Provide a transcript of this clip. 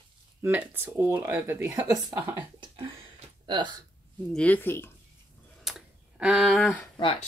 Mitts all over the other side. Ugh, yucky. Right.